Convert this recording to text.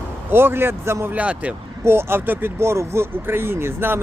Огляд замовляти по автопідбору в Україні з нами.